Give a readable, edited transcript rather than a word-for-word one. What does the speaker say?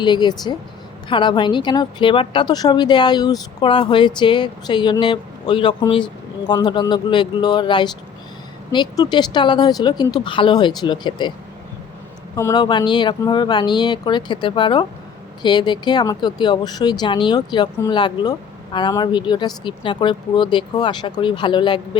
লেগেছে, খারাপ হয়নি। কেন ফ্লেভারটা তো সবই দেওয়া ইউজ করা হয়েছে, সেই জন্যে ওই রকমই গন্ধ টন্ধগুলো এগুলো রাইস একটু টেস্টটা আলাদা হয়েছিলো, কিন্তু ভালো হয়েছিল খেতে। তোমরাও বানিয়ে এরকমভাবে বানিয়ে করে খেতে পারো। খেয়ে দেখে আমাকে অতি অবশ্যই জানিও কীরকম লাগলো। আর আমার ভিডিওটা স্কিপ না করে পুরো দেখো, আশা করি ভালো লাগবে।